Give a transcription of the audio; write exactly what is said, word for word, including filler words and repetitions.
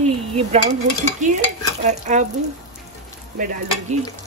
ये ब्राउन हो चुकी है और अब मैं डालूंगी।